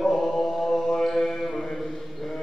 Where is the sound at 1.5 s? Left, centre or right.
Centre.